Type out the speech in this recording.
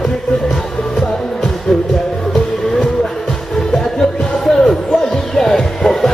แต่เธอถามเธอว่ายังไงบอก